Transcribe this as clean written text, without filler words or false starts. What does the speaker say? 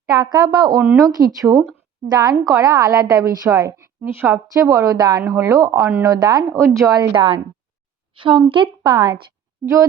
টাকা বা অন্য কিছু দান করা আলাদা বিষয়, কিন্তু সবচেয়ে বড় দান হলো অন্নদান ও জল দান। সংকেত 5। যদি।